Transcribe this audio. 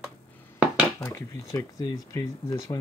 Like if you took these this one.